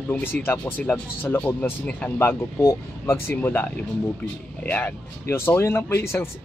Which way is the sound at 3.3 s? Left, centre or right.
Left.